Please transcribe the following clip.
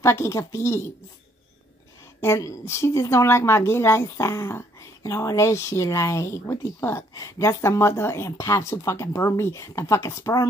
Fucking confused. And she just don't like my gay lifestyle and all that shit. Like, what the fuck? That's the mother and pops who fucking burned me the fucking sperm.